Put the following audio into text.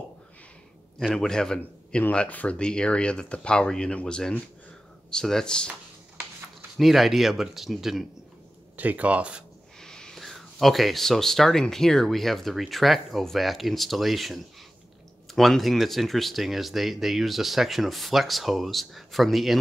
And it would have an inlet for the area that the power unit was in. So that's a neat idea, but it didn't take off. Okay, so starting here, we have the Retract-O-Vac installation. One thing that's interesting is they used a section of flex hose from the